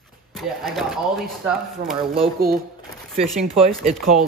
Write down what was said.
Yeah, I got all these stuff from our local fishing place. It's called